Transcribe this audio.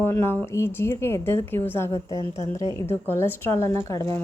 ನಾವು ಈ ಜೀರಿಗೆ ಎದಕ್ಕೆ ಯೂಸ್ ಆಗುತ್ತೆ ಅಂತಂದರೆ, ಇದು ಕೊಲೆಸ್ಟ್ರಾಲನ್ನು ಕಡಿಮೆ.